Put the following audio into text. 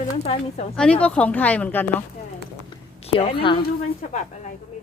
ล้นฟ้ามีสองฉบับ อันนี้ก็ของไทยเหมือนกันเนาะ ใช่ เขียว แต่อันนั้น ขาว ไม่รู้มันฉบับอะไรก็ไม่